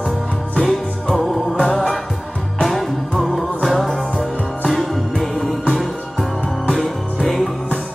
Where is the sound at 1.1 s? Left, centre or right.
Centre.